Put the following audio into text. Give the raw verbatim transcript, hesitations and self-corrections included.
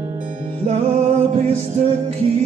Love is the key.